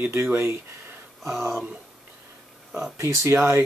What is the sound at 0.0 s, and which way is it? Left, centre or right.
Speech, right.